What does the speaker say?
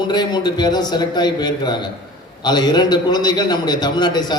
மூன்றே மூன்று பேர் தான் செலக்ட் ஆகி போயிருக்கிறாங்க. அதில் 2 குழந்தைகள் நம்முடைய தமிழ்நாட்டை.